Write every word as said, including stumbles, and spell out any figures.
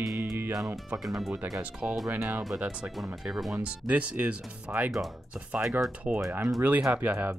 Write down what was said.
I don't fucking remember what that guy's called right now, but that's like one of my favorite ones. This is Fygar. It's a Fygar toy. I'm really happy I have